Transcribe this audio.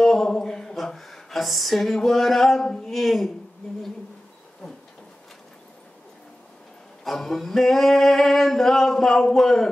I say what I mean. I'm a man of my word.